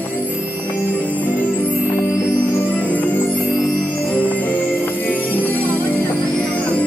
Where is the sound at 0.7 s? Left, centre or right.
Left.